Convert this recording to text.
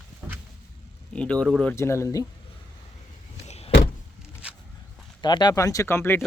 ఈ డోర్ కూడా ఒరిజినల్ ఉంది. Tata punch complete.